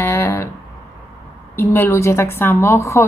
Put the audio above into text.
I my ludzie tak samo,